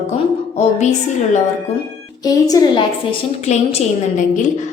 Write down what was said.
OBCയിലുള്ളവർക്കും age relaxation claim ചെയ്യുന്നുണ്ടെങ്കിൽ.